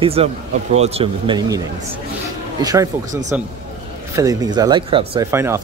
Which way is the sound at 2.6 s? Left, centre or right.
Centre.